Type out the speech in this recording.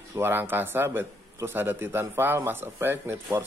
Luar angkasa, terus ada Titanfall, Mass Effect, Need for